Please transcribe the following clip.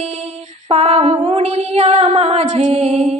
पाहुणिया माझे.